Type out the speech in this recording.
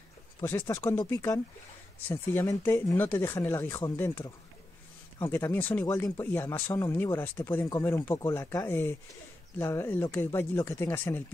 Pues estas cuando pican, sencillamente no te dejan el aguijón dentro. Aunque también son igual de y además son omnívoras, te pueden comer un poco lo que tengas en el